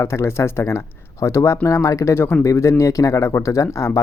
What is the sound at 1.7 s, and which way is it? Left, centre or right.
Speech, left.